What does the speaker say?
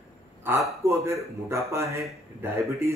आपको अगर मोटापा है, डायबिटीज।